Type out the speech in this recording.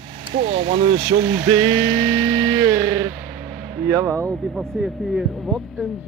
Oh, wat een John Deere. Jawel, die passeert hier. Wat een